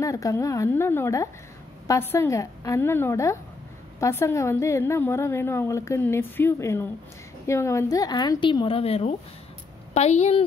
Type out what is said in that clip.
இருக்காங்க. அண்ணனோட பசங்க வந்து என்ன முறை வேணும் அவங்களுக்கு? நெஃப்யூ வேணும். இவங்க வந்து ஆன்ட்டி முறை வேணும். பையன்.